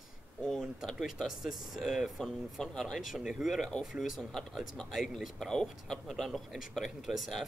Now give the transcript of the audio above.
Und dadurch, dass das von vornherein schon eine höhere Auflösung hat, als man eigentlich braucht, hat man da noch entsprechend Reserve.